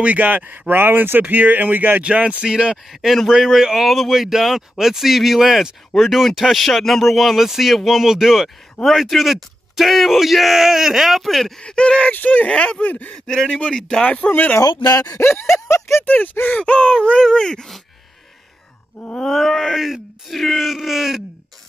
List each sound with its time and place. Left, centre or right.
0.0 s speech: right
2.0 s speech: right
2.9 s a man's voice: centre
11.6 s speech: centre
12.1 s speech: left
12.4 s speech: left
13.3 s speech: centre
14.1 s speech: left
15.0 s a sound: left
16.5 s speech: left
19.2 s a man's voice: centre